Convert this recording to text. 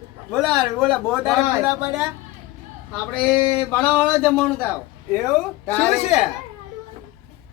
બોલા બોલા, બહુ તારે બોલા પડ્યા. આપણે બનાવવાળો જમવાનું તાવ. એવું શું છે?